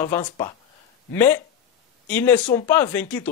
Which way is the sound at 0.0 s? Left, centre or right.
Centre.